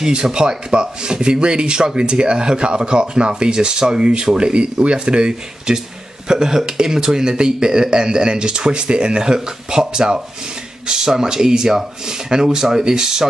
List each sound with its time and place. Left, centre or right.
0.0 s a man's voice: right